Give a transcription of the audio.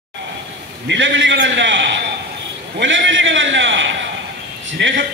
നിലവിളികളല്ല, കൊലവിളികളല്ല, സ്നേഹ.